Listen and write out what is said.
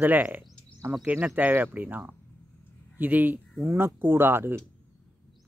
அதில் நமக்கு என்ன தேவை அப்படின்னா, இதை உண்ணக்கூடாது.